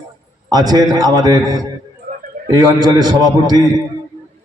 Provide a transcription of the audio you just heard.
আছেন আমাদের এই অঞ্চলের সভাপতি।